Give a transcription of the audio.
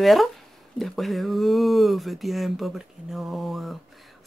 Ver después de tiempo, porque no.